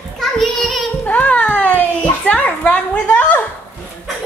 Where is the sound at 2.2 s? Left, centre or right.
Left.